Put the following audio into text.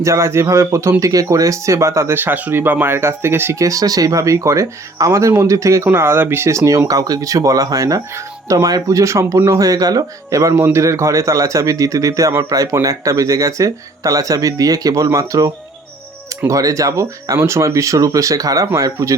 যারা যেভাবে প্রথম থেকে করে এসছে বা তাদের শাশুড়ি বা মায়ের কাছ থেকে শিখে এসছে সেইভাবেই করে। আমাদের মন্দির থেকে কোনো আলাদা বিশেষ নিয়ম কাউকে কিছু বলা হয় না। তো মায়ের পুজো সম্পূর্ণ হয়ে গেল। এবার মন্দিরের ঘরে তালাচাবি দিতে দিতে আমার প্রায় 12:45 বেজে গেছে। তালাচাবি দিয়ে কেবলমাত্র ঘরে যাব, এমন সময় বিশ্বরূপ এসে খারাপ মায়ের পুজো।